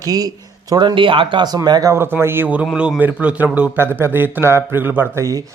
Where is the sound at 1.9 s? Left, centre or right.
Right.